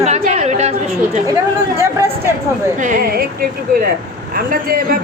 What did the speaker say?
বাঁকা আর ওইটা আসবে সোজা। এটা হলো জেব্রা স্টেপ হবে। হ্যাঁ, একটু একটু করে আমরা যে।